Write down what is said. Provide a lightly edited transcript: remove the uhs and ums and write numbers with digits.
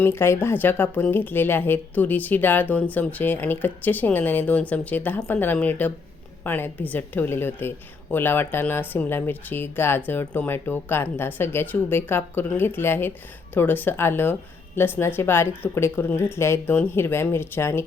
मी काही भाज्या कापून घेतलेल्या आहेत. तुरीची डाळ 2 चमचे आणि कच्चे शेंगदाणे 2 चमचे 10-15 मिनिटं पाण्यात भिजत ठेवलेले होते. ओला वाटाणा, सिमला मिरची, गाजर, टोमॅटो, कांदा सगळ्याचे उभे काप करून घेतले आहेत. थोडंसं आलं, लसणाचे बारीक तुकडे करून घेतले आहेत. 2 हिरव्या मिरच्या आणि